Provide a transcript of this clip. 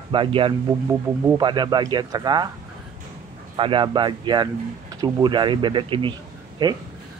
Bagian bumbu-bumbu pada bagian tengah, pada bagian tubuh dari bebek ini. Oke.